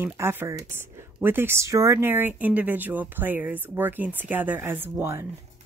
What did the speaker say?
Effort with extraordinary individual players working together as one.